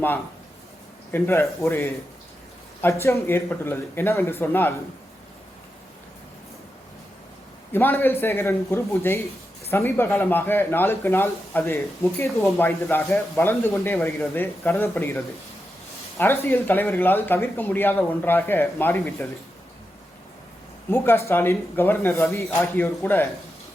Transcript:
என்ற ஒரு அச்சம் ஏற்பட்டுள்ளது. என்னவென்று சொன்னால், இமானுவேல் சேகரன் குரு பூஜை சமீப காலமாக நாளுக்கு நாள் அது முக்கியத்துவம் வாய்ந்ததாக வளர்ந்து கொண்டே வருகிறது, கருதப்படுகிறது. அரசியல் தலைவர்களால் தவிர்க்க முடியாத ஒன்றாக மாறிவிட்டது. மு.க. ஸ்டாலின், கவர்னர் ரவி ஆகியோர் கூட.